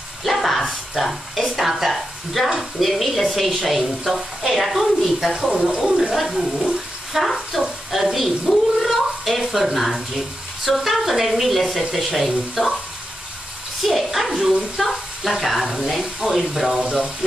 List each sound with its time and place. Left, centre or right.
0.2 s a sound: centre
1.9 s speech: centre
13.8 s speech: centre